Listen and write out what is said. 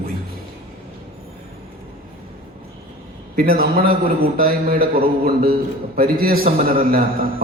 പോയി. പിന്നെ നമ്മുടെ ഒരു കൂട്ടായ്മയുടെ കുറവ് കൊണ്ട് പരിചയസമ്പന്നരല്ലാത്ത